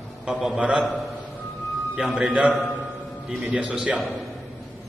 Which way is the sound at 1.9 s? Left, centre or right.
Centre.